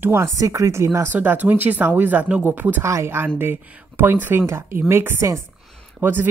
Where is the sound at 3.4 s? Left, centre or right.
Right.